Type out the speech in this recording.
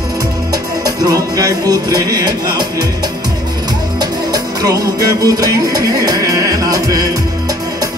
Drom kaj putrena bre, drom kaj putrena bre.